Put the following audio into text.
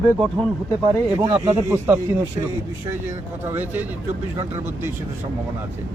গঠন হতে পারে এবং আপনাদের প্রস্তাব কি ছিল? এই বিষয়ে যে কথা হয়েছে যে 24 ঘন্টার মধ্যেই সেটা সম্ভাবনা আছে।